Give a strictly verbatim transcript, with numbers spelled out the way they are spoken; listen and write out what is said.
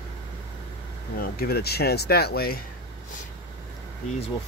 You know, give it a chance that way. These will